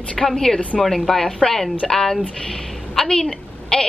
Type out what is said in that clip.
To come here this morning by a friend, and I mean, it